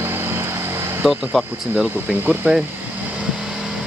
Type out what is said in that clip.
Tot îmi fac puțin de lucru prin curte.